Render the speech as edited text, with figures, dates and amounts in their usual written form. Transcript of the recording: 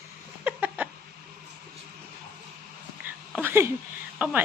เอาใหม่ เอาใหม่